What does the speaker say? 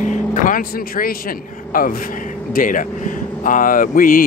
Concentration of data. We